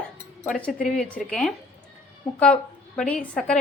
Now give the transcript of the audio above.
உடச்சி திருவி வச்சுருக்கேன். முக்கால் படி சர்க்கரை.